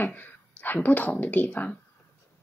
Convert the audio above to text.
很不同的地方。